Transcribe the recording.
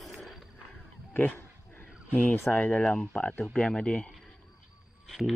Okey. Ni saiz dalam 400 gram tadi.